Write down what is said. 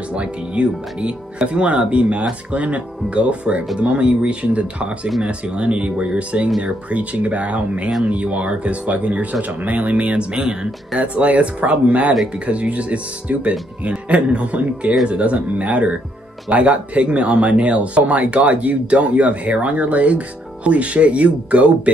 Like you, buddy. If you want to be masculine, go for it. But the moment you reach into toxic masculinity where you're sitting there preaching about how manly you are because fucking you're such a manly man's man, that's problematic because it's stupid and no one cares. It doesn't matter. I got pigment on my nails. Oh my god, you don't. You have hair on your legs? Holy shit, you go, bitch.